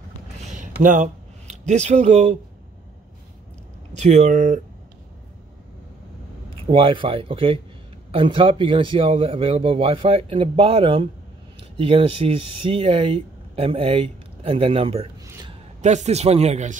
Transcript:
Now, this will go to your Wi-Fi, okay? On top, you're gonna see all the available Wi-Fi. In the bottom, you're gonna see CAMA and the number. That's this one here, guys.